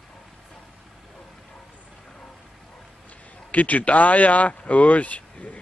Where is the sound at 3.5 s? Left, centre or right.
Left.